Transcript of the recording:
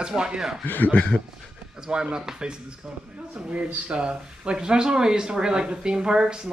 That's why, yeah. That's why I'm not the face of this company. That's some weird stuff. Like, especially when we used to work at like the theme parks and